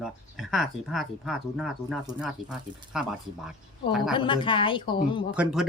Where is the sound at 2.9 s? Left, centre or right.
Centre.